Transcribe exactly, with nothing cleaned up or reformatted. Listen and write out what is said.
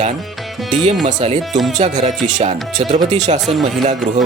D M मसाले, तुमच्या घराची शान. छत्रपती शासन महिला गृह.